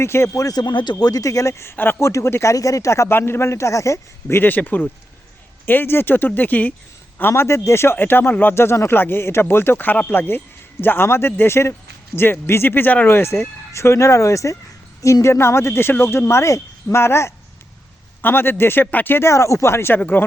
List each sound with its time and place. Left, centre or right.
0.0 s a man's voice: left
0.5 s a man's voice: left
1.7 s a man's voice: left
4.4 s speech: left
7.2 s speech: left
13.1 s speech: left
19.3 s speech: left
20.0 s speech: left